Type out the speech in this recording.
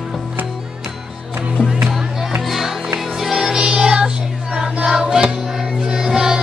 From the mountains to the ocean, from the windward to the